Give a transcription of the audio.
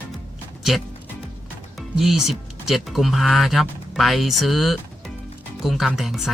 7 27 กุมภาครับ ไปซื้อ กุ้งกำแดงไซ